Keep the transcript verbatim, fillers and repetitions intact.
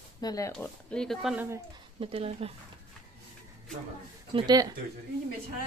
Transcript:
นั่นแหละรีก็ก้อนอะไรนี่เตเลย นี่เต